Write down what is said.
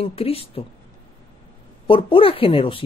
En Cristo. Por pura generosidad.